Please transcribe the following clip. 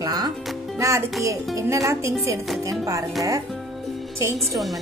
நான் அதுக்கு என்னெல்லாம் திங்ஸ் எடுத்திருக்கேன்னு பாருங்கள். Chain stone.